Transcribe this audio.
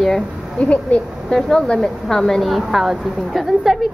There's no limit to how many palettes you can get. Because instead we